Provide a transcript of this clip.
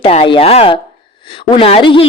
விட்டாயா? உன் அருகில்.